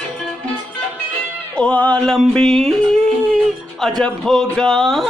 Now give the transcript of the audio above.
ओ आलम भी अजब होगा।